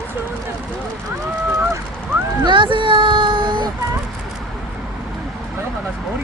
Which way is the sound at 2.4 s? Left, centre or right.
Right.